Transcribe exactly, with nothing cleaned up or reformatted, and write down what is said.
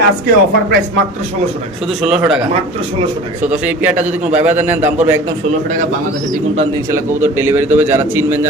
আজকে offer price মাত্র ষোলোশো টাকা। শুধু ষোলোশো টাকা। মাত্র ষোলোশো টাকা। সো দর্শক, এই পেয়ারটা যদি কোনো ভাই নেন, দাম পড়বে একদম ষোলোশো টাকা। বাংলাদেশের যে কোনো প্রান্তে ইনশাল্লাহ কবুতর ডেলিভারি দেবে। যারা চিনবেন।